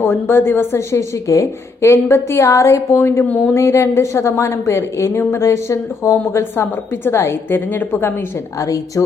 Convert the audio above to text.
9 ദിവസം ശേഷിക്കെ 86.32% പേർ എന്യൂമറേഷൻ ഫോമുകൾ സമർപ്പിച്ചതായി തെരഞ്ഞെടുപ്പ് കമ്മീഷൻ അറിയിച്ചു.